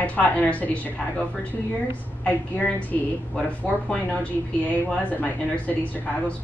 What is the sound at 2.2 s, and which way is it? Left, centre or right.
A woman's voice, centre.